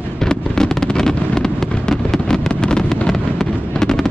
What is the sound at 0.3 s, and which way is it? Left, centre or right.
Fireworks, centre.